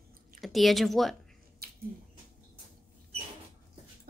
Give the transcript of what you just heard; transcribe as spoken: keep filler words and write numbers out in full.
At the edge of what?